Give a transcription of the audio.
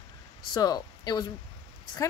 So it's kind